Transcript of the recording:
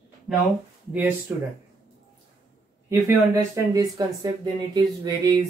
Now, dear student, if you understand this concept, then it is very